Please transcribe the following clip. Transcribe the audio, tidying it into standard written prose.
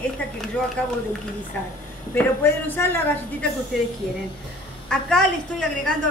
Esta que yo acabo de utilizar, pero pueden usar la galletita que ustedes quieren. Acá le estoy agregando.